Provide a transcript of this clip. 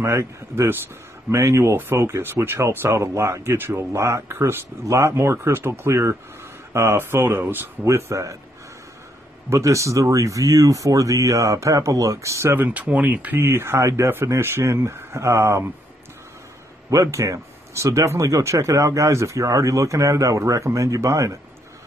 This manual focus, which helps out a lot, gets you a lot more crystal clear photos with that. But this is the review for the Papilux 720p high definition webcam. So definitely go check it out, guys. If you're already looking at it, I would recommend you buying it.